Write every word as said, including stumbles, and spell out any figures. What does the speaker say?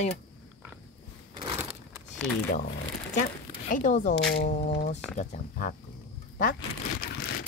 よ。シロちゃん。はい、どうぞ。シロちゃん、パクパク。